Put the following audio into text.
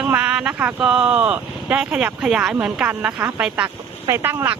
มานะคะก็ได้ขยับขยายเหมือนกันนะคะ ไปตั้งหลัก